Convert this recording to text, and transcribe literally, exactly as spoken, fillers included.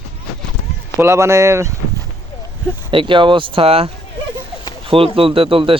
পোলাপানের একই অবস্থা, ফুল তুলতে তুলতে।